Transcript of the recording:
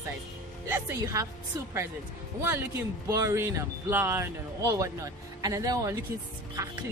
Let's say you have two presents, one looking boring and bland and all whatnot, and another one looking sparkling.